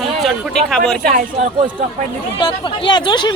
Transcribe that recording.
চটপটি খাবো আর কি। ইয়া জসিম।